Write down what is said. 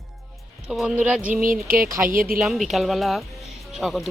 তো বন্ধুরা, জিমিরকে খাইয়ে দিলাম বিকালবেলা।